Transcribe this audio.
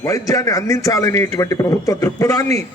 వైద్యాన్ని అందించాలనేటువంటి ప్రభుత్వ దృక్పథాన్ని.